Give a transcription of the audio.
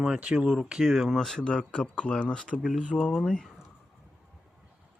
Тіло руків'я у нас іде капклена стабілізований.